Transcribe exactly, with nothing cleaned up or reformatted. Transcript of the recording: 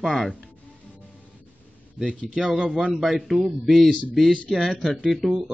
Part. देखिए क्या होगा, one by two base, base क्या है थर्टी टू।